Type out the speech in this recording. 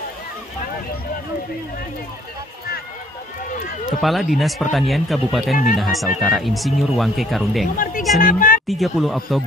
Kepala Dinas Pertanian Kabupaten Minahasa Utara Insinyur Wangke Karundeng, Senin, 30 Oktober.